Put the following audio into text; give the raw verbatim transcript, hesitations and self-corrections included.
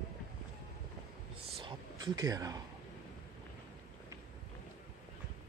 殺風景やな。